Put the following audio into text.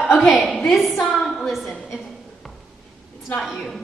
Okay, this song, listen, if it's not you.